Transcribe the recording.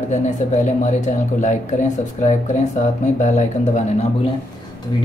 करने से पहले हमारे चैनल को लाइक करें, सब्सक्राइब करें, साथ में बेल आइकन दबाने ना भूलें। तो वीडियो।